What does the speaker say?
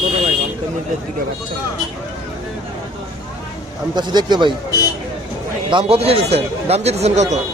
আমি কাছে দেখতে পাই। দাম কত চেয়েছেন? দাম চেয়েছেন কত?